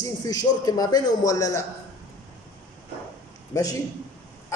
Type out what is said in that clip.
في شورت ما بينهم ولا لا. ماشي.